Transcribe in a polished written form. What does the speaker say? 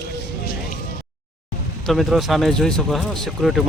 તો મિત્રો, સામે જોઈ શકો છો સિક્યુરિટી.